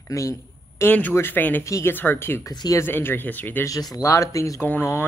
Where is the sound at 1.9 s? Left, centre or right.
Left.